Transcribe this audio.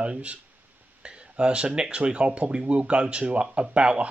So next week I probably will go to about